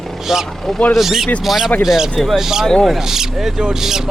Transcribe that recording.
তো উপরে তো দুই পিস ময়না পাখি দেখা যাচ্ছে। ভাই, ও। এই যে অরিজিনাল।